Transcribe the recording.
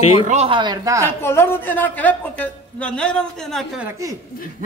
Como roja, ¿verdad? El color no tiene nada que ver porque la negra no tiene nada que ver aquí.